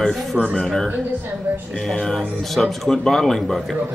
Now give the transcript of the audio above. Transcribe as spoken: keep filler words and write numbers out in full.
Fermenter and subsequent bottling bucket.